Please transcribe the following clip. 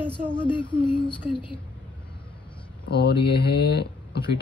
ऐसा होगा देखूंगी यूज़ करके। और ये है।